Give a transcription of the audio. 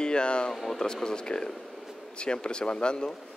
Otras cosas que siempre se van dando.